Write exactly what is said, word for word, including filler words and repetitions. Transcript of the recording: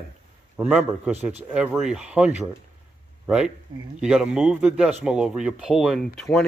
Remember, because it's every hundred, right? Mm-hmm. You got to move the decimal over. You pull in twenty.